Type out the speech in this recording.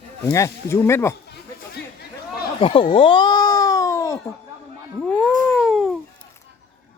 เป็นไงพี่ชูเม็ดบ่ โอ้โห